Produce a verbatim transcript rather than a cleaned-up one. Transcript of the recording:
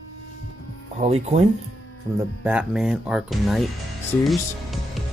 Harley Quinn from the Batman Arkham Knight series.